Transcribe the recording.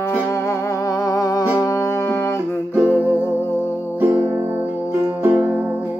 Long ago.